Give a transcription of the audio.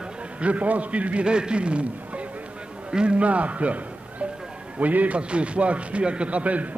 Je pense qu'il lui reste une marque. Vous voyez, parce que soit je suis à trapèze.